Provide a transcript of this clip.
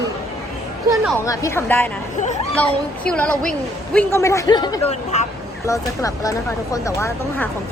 เพื่อนน้องอ่ะพี่ทำได้นะ เราคิวแล้วเราวิ่งวิ่งก็ไม่ได้เลย โดนทับ เราจะกลับแล้วนะคะทุกคนแต่ว่าต้องหาของ